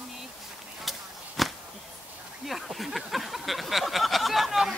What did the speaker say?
Joo. Se on.